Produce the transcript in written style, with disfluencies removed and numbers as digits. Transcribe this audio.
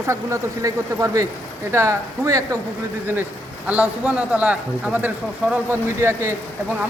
পোশাকগুলো তো সেলাই করতে পারবে। এটা খুবই একটা উপকৃত জিনিস। আল্লাহ সুবহানাহু ওয়া তাআলা আমাদের সরলপথ মিডিয়াকে এবং।